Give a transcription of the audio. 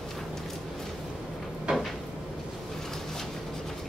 (no speech)